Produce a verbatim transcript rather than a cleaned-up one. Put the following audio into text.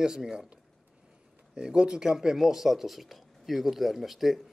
休みがあると、GoTo キャンペーンもスタートするということでありまして。